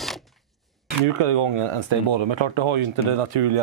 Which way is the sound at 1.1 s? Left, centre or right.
Right.